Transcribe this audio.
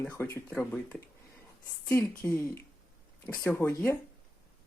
Не хочуть робити. Стільки всього є.